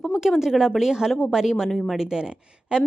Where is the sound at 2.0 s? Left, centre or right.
Right.